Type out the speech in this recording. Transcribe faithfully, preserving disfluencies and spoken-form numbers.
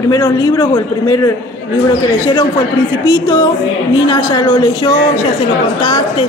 Primeros libros o el primer libro que leyeron fue El Principito. Nina ya lo leyó, ya se lo contaste.